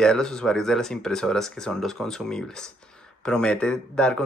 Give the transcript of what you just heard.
De los usuarios de las impresoras, que son los consumibles. Promete dar